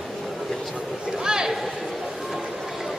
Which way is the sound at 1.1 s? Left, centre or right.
Centre.